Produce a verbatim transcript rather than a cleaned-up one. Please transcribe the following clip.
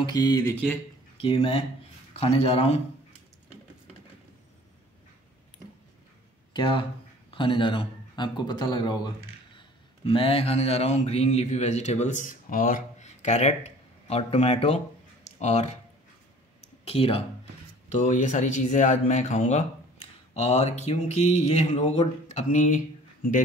कि देखिए कि मैं खाने जा रहा हूँ, क्या खाने जा रहा हूँ आपको पता लग रहा होगा। मैं खाने जा रहा हूँ green leafy vegetables और कैरेट और टोमेटो और खीरा। तो ये सारी चीज़ें आज मैं खाऊंगा। और क्योंकि ये हम लोगों को अपनी।